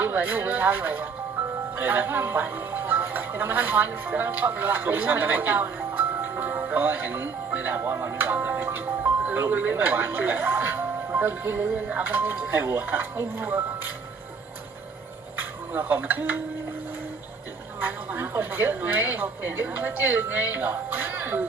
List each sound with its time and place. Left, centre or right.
0.0 s speech: right
8.3 s music: right
9.2 s speech: right
11.7 s speech: centre
12.0 s speech: right
15.7 s speech: right
17.7 s speech: right